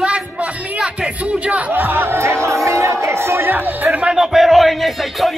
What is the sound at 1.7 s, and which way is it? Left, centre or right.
Speech, right.